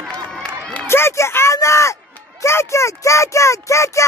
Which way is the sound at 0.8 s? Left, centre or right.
Left.